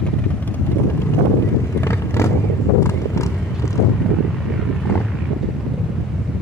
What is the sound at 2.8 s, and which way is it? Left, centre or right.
Horse, left.